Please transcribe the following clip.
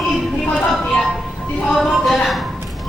ที่เขาชอบเตือนที่เขาชอบเตือนอ่ะ